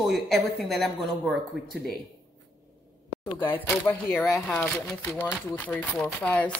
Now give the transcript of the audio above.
Show you everything that I'm going to work with today. So guys, over here I have, let me see, 1, 2, 3, 4, 5,